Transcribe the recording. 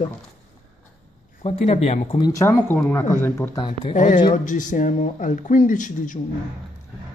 Quanti ne abbiamo? Cominciamo con una cosa importante. Oggi siamo al 15 di giugno.